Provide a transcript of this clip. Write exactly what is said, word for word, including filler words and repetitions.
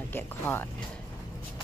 Get caught.